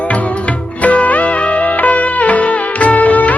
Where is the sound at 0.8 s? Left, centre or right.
Left.